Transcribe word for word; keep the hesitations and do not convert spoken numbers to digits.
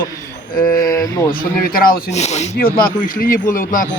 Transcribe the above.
е, ну, що не витиралося нічого. І дві однакові шлеї були однаково.